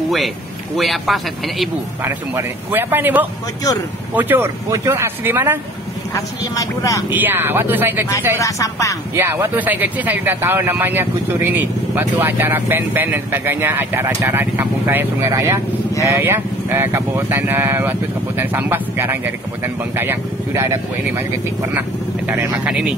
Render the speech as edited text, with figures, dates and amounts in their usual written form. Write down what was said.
Kue. Kue apa saya tanya ibu pada sumbernya. Kue apa ini, Bu? Kucur. Kucur. Kucur asli mana? Asli Madura. Iya, waktu saya kecil Madura Sampang. Ya, waktu saya kecil saya sudah tahu namanya kucur ini. Waktu acara band-band dan sebagainya, acara-acara di kampung saya Sungai Raya, ya, kabupaten waktu Kabupaten Sambas, sekarang jadi Kabupaten Bengkayang. Sudah ada kue ini, masih kecil pernah acara makan ini.